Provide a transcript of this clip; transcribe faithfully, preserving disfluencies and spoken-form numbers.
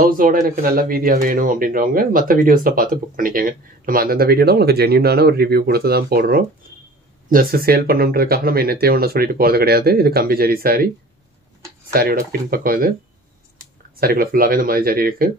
ப்ளவுஸோட எனக்கு நல்லா வீதியாக வேணும் அப்படின்றவங்க மற்ற வீடியோஸில் பார்த்து புக் பண்ணிக்கோங்க. நம்ம அந்தந்த வீடியோவில் உங்களுக்கு ஜென்யூனான ஒரு ரிவ்யூ கொடுத்து தான் போடுறோம். ஜஸ்ட் சேல் பண்ணுன்றதுக்காக நம்ம என்னத்தையும் ஒன்று சொல்லிட்டு போகிறது கிடையாது. இது கம்பி ஜரி சாரி. சாரியோட பின் பக்கம் இது. சாரிக்குள்ள ஃபுல்லாகவே இந்த மாதிரி ஜரி இருக்குது.